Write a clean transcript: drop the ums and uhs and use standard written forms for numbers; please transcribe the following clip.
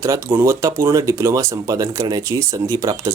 क्षेत्रात गुणवत्तापूर्ण डिप्लोमा संपादन करण्याची संधी प्राप्त.